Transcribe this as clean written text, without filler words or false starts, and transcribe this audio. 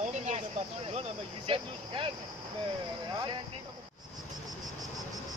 Όμιλο με Μπαρσελόνα, με Γιουβέντους, με Ρεάλ.